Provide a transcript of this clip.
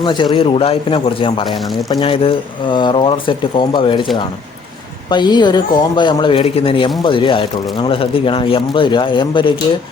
ചെറിയൊരു ഉടായ്പിനെ കുറിച്ച് ഞാൻ പറയാനാണ്. ഇപ്പം ഞാൻ ഇത് roller set combo മേടിച്ചതാണ്. അപ്പോൾ ഈ ഒരു കോംബോ നമ്മൾ മേടിക്കുന്നതിന് 80 രൂപ ആയിട്ടുള്ളൂ. നിങ്ങൾ ശ്രദ്ധിക്കണം, 80 രൂപ. 80 രൂപയ്ക്ക്.